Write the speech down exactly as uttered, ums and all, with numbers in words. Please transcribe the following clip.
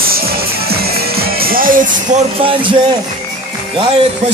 Gayet sportmence, gayet başarılı.